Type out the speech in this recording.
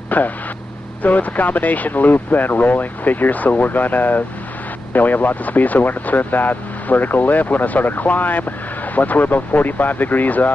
So it's a combination loop and rolling figure, so we're gonna, you know, we have lots of speed, so we're gonna turn that vertical lift. We're gonna start a climb. Once we're about 45 degrees up,